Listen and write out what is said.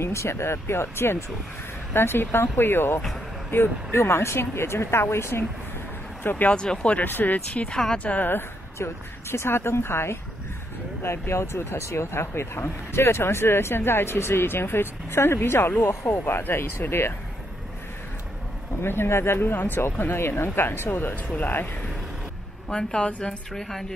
明显的建筑，但是一般会有六芒星，也就是大卫星做标志，或者是其他的就七叉灯台来标注它是犹太会堂。这个城市现在其实已经算是比较落后吧，在以色列。我们现在在路上走，可能也能感受得出来。1300。